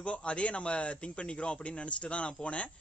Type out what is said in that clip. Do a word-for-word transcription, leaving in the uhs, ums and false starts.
அதே நம்ம திங்க் பண்ணிக்கிறோம் அப்படின்னு நினைச்சிட்டு தான் நான் போனேன்.